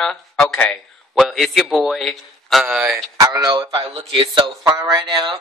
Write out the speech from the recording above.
Okay, well, it's your boy. I don't know if I look so fine right now.